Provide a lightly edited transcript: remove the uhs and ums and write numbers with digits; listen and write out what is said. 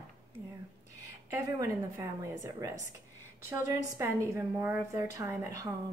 Yeah. Everyone in the family is at risk. Children spend even more of their time at home.